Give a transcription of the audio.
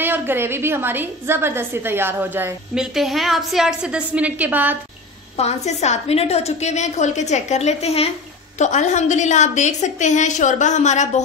और ग्रेवी भी हमारी जबरदस्ती तैयार हो जाए। मिलते हैं आपसे 8 से 10 मिनट के बाद। 5 से 7 मिनट हो चुके हुए हैं, खोल के चेक कर लेते हैं। तो अल्हम्दुलिल्लाह आप देख सकते हैं शोरबा हमारा बहुत।